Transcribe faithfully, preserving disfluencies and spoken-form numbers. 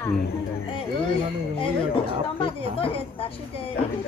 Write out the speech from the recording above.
Ừ.